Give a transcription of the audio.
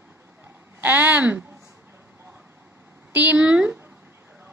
M. Tim.